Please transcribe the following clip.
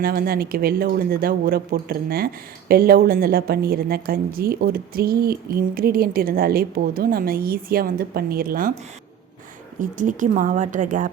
ஆனால் வந்து அன்றைக்கி வெள்ளை உளுந்து தான் ஊற போட்டிருந்தேன். வெள்ளை உளுந்தில் பண்ணியிருந்தேன் கஞ்சி. ஒரு 3 இன்க்ரீடியன்ட் இருந்தாலே போதும், நம்ம ஈஸியாக வந்து பண்ணிடலாம். இட்லிக்கு மாவாட்டுற கேப்.